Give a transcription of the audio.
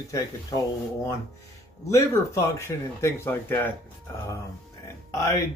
Take a toll on liver function and things like that. And I